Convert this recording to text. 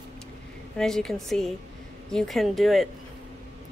And as you can see, you can do it.